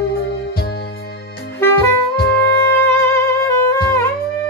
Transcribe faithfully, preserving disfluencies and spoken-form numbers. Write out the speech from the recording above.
(no speech)